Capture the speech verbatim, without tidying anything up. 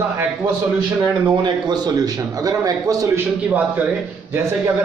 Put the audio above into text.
Aqueous solution and non aqueous solution. अगर हम aqueous solution की बात करें, जैसे कि अगर